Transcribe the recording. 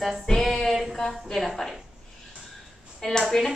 Cerca de la pared. En la pierna.